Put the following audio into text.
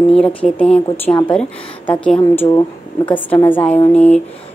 रख लेते हैं कुछ यहाँ पर, ताकि हम जो कस्टमर्स आए उन्हें।